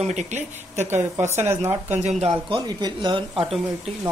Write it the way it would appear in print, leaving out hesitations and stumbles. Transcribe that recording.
Automatically, the person has not consumed the alcohol, it will learn automatically.